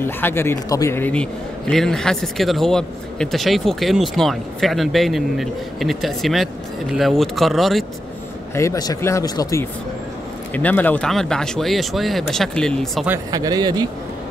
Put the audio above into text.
الحجري الطبيعي، لأن أنا حاسس كده اللي هو انت شايفه كأنه صناعي فعلا، باين ان التقسيمات لو اتكررت هيبقى شكلها مش لطيف، إنما لو اتعمل بعشوائيه شوية هيبقى شكل الصفائح الحجريه دي.